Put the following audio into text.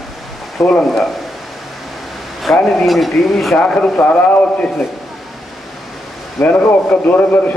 స్థూలంగా. కానీ దీని టీవీ శాఖలు చాలా వచ్చేసినాయి. వెనక ఒక్క దూరదర్శన్.